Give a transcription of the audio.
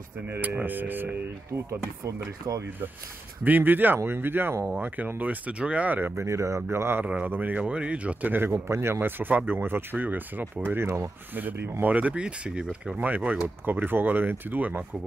Sostenere il tutto, a diffondere il Covid. Vi invitiamo, anche non doveste giocare, a venire al Bialar la domenica pomeriggio, a tenere compagnia al maestro Fabio come faccio io, che sennò poverino muore dei pizzichi, perché ormai poi col coprifuoco alle 22 manco.